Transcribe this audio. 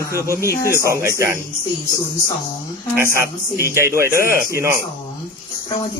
คือบ่มีคือของอาจารย์ 402 นะครับ ดีใจด้วยเด้อพี่น้อง รางวัลที่